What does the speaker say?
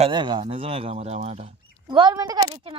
అదేగా నిజమేగా మరి ఆ మాట. గవర్నమెంట్ కాడ ఇచ్చిన.